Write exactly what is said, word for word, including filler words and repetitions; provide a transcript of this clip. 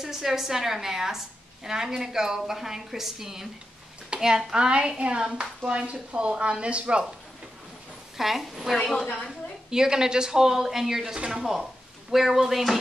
This is their center of mass, and I'm gonna go behind Christine, and I am going to pull on this rope. Okay? Where will hold on to it? You're gonna just hold, and you're just gonna hold. Where will they meet?